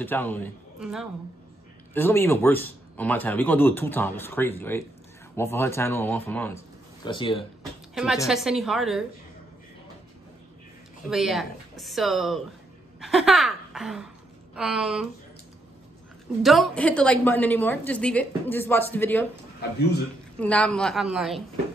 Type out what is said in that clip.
Channel with me. No. It's gonna be even worse on my channel. We're gonna do it 2 times. It's crazy, right? One for her channel and one for mine. So she hit my chest any harder. But yeah, so don't hit the like button anymore. Just leave it. Just watch the video. Abuse it. Nah, I'm lying.